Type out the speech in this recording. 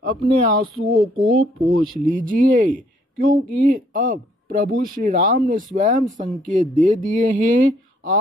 अपने आंसुओं को पोंछ लीजिए, क्योंकि अब प्रभु श्री राम ने स्वयं संकेत दे दिए हैं।